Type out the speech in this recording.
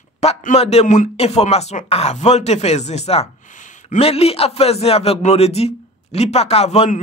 Pat mande moun enfòmasyon avan l te fè zen sa. Men li ap fè zen avèk Blondedy, li paka vann.